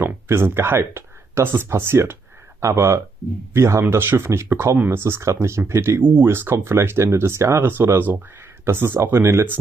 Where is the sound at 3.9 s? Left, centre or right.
Right.